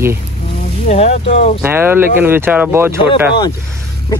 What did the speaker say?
ये है तो है, लेकिन बेचारा बहुत छोटा है।